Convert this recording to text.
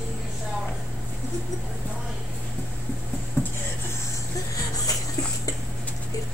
Taking a shower. You're annoying me.